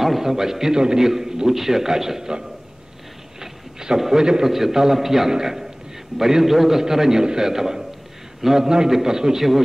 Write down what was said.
Воспитывал в них лучшие качества. В совхозе процветала пьянка. Борис долго сторонился этого. Но однажды по случаю его